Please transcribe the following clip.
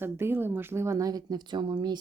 Садили, можливо, навіть не в цьому місці.